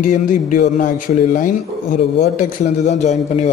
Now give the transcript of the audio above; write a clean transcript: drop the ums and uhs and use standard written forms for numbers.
இங்கேருந்து இப்படி வரணும். ஆக்சுவலி லைன் ஒரு வேர்டெக்ஸ்லேருந்து தான் ஜாயின் பண்ணி.